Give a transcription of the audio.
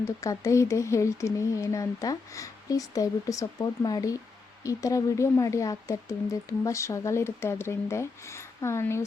ಒಂದು ಕತೆ ಇದೆ, ಹೇಳ್ತೀನಿ ಏನು ಅಂತ. ಪ್ಲೀಸ್ ದಯವಿಟ್ಟು ಸಪೋರ್ಟ್ ಮಾಡಿ. ಈ ಥರ ವಿಡಿಯೋ ಮಾಡಿ ಹಾಕ್ತಾಯಿರ್ತೀವಿ ಅಂದರೆ ತುಂಬ ಸ್ಟ್ರಗಲ್ ಇರುತ್ತೆ ಅದರ ಹಿಂದೆ. ನೀವು.